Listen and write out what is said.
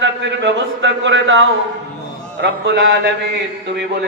জান্নাতের ব্যবস্থা করে দাও। রব্বুল আলামিন, তুমি বলে।